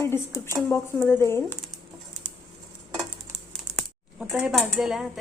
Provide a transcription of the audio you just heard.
मी description बॉक्समध्ये देईन. आता हे भाजलेलं आहे. आता.